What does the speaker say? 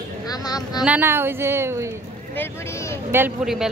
না না, ওই যে ওই বেলপুরি। বেলপুরি।